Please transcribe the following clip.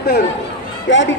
तर त्या ठिकाणी.